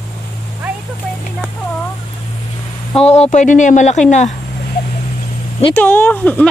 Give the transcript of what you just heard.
Ay, ito pwede na to, oh. Oo, pwede na yan. Malaki na. Ito, oh.